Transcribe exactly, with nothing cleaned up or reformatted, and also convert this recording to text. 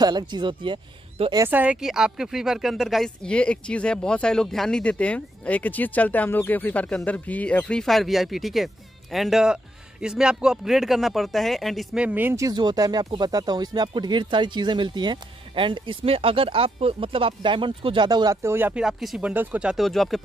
अलग चीज़ होती है। तो ऐसा है कि आपके फ्री फायर के अंदर गाइस ये एक चीज़ है, बहुत सारे लोग ध्यान नहीं देते हैं। एक चीज़ चलता है हम लोग के फ्री फायर के अंदर भी free fire we I P, ठीक है। एंड इसमें आपको अपग्रेड करना पड़ता है। एंड इसमें मेन चीज़ जो होता है मैं आपको बताता हूँ, इसमें आपको ढेर सारी चीज़ें मिलती हैं। एंड इसमें अगर आप मतलब आप डायमंड्स को ज़्यादा उड़ाते हो या फिर आप किसी बंडल्स को चाहते हो जो आपके।